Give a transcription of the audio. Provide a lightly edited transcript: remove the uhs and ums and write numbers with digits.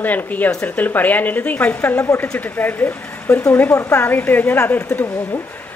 എനിക്ക് ഈ അവസരത്തിൽ പറയാനുള്ളത്. പൈപ്പെല്ലാം പൊട്ടിച്ചിട്ടിട്ട് ഒരു തുണി പുറത്താറിയിട്ട് കഴിഞ്ഞാൽ അതെടുത്തിട്ട് പോകും.